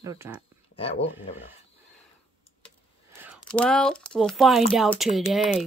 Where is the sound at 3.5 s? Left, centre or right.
Centre.